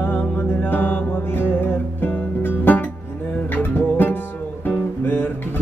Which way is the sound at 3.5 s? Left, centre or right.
Left.